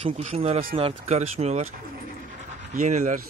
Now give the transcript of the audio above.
Kuşun arasına artık karışmıyorlar. Yeniler.